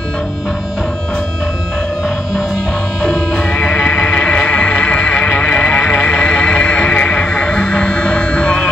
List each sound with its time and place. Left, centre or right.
4.1 s music: centre